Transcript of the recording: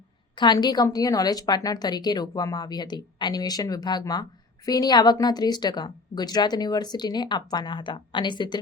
ખાનગી કંપનીઓ knowledge partner તરીકે રોકવામાં આવી હતી. એનિમેશન વિભાગમાં ફીની આવકના 30% ગુજરાત યુનિવર્સિટીને આપવાના હતા અને 70.